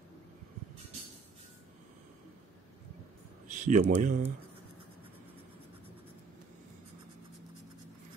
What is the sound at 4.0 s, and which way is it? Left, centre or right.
Speech, right.